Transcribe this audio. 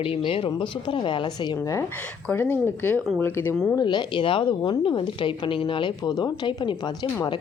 ரொம்ப சூப்பராக வேலை செய்யுங்க. குழந்தைங்களுக்கு உங்களுக்கு இது மூணில் ஏதாவது ஒன்று வந்து ட்ரை பண்ணிங்கனாலே போதும். ட்ரை பண்ணி பார்த்துட்டு.